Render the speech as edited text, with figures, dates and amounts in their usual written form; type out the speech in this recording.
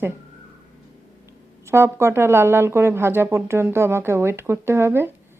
সব কটা লাল লাল করে ভাজা পর্যন্ত আমাকে ওয়েট করতে হবে।